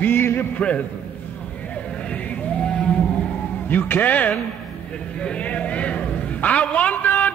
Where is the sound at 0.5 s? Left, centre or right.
Left.